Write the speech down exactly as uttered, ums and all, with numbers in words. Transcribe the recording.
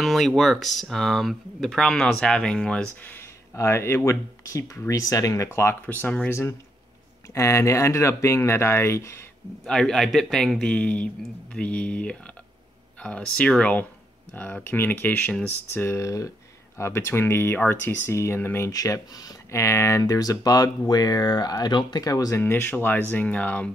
Finally works. Um, the problem I was having was uh, it would keep resetting the clock for some reason, and it ended up being that I I, I bitbanged the the uh, serial uh, communications to uh, between the R T C and the main chip, and there's a bug where I don't think I was initializing um,